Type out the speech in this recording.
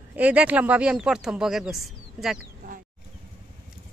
এই দেখলাম ভাবি আমি প্রথম বগের গোস। যাক।